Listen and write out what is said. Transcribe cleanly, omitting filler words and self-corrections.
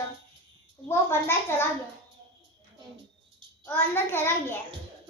वो बंदा चला गया, वो अंदर चला गया।